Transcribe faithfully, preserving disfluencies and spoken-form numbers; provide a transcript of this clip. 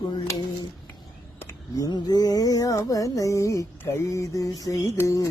இன்றே அவனை கைது செய்து.